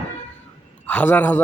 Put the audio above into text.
হাজার হাজার।